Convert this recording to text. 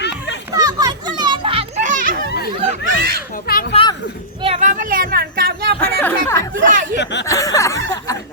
พ่อคอยคือแลนหันแน่ ฟังฟังแม่ว่ามันแลนหันกาวเงี้ยคะแนนแข่งขันที่ได้อีก